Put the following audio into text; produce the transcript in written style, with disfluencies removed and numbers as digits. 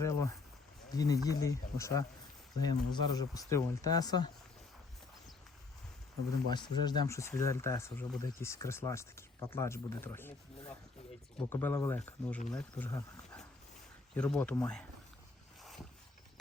Жило 2 неділі, лише загинуло. Зараз вже пустив Альтеса. Ми будемо бачити, вже ждемо щось від Альтеса, вже буде якийсь креслач такий, патлач буде трохи. Бо кобила велика, дуже велика, дуже гарна кобила. І роботу має.